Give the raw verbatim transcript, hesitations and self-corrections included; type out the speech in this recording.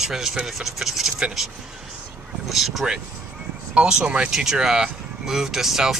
Finish, finish, finish, finish, finish, finish, which is great. Also, my teacher uh, moved the self.